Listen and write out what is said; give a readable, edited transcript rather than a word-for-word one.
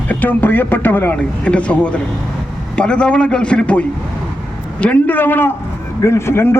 ഏറ്റവും പ്രിയപ്പെട്ടവനാണ് എന്റെ സഹോദരൻ. പലതവണ ഗൾഫിൽ പോയി, 2 തവണ ഗൾഫ്, 2.